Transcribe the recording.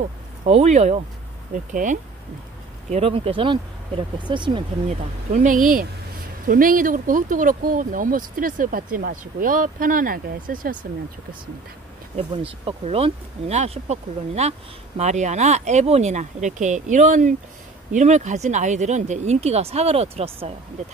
어울려요. 이렇게 여러분께서는 이렇게 쓰시면 됩니다. 돌멩이도 그렇고 흙도 그렇고 너무 스트레스 받지 마시고요. 편안하게 쓰셨으면 좋겠습니다. 에보니 슈퍼클론이나 슈퍼클론이나 마리아나 에보니나 이렇게 이런 이름을 가진 아이들은 이제 인기가 사그러들었어요. 이제.